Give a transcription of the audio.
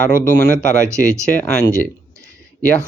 আরদু মানে তারা চেয়েছে, আনজে।